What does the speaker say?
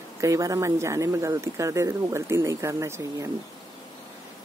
कई बार हम अनजाने में गलती कर देते तो वो गलती नहीं करना चाहिए हमें।